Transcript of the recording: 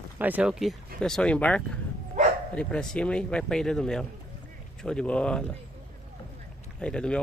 Mas é o que o pessoal embarca ali pra cima e vai pra Ilha do Mel. Show de bola. A Ilha do Mel.